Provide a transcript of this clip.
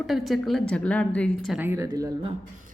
ಪುಟ್ಟ ವಿಚಾರಕ್ಕೆಲ್ಲ ಜಗಳ ಆಡಿದ್ರೆ ಚೆನ್ನಾಗಿರೋದಿಲ್ಲಲ್ವ?